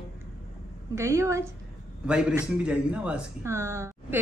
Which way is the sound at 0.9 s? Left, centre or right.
Centre.